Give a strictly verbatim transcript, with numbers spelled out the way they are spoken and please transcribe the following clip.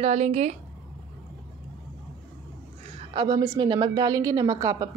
डालेंगे। अब हम इसमें नमक डालेंगे। नमक आप अपने।